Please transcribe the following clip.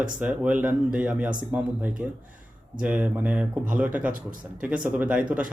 লাগছে, well done দেই আমি আসিফ মাহমুদ ভাইকে, যে মানে খুব ভালো একটা কাজ করছেন, ঠিক আছে। তবে দায়িত্বটা।